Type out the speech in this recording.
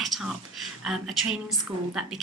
up a training school that became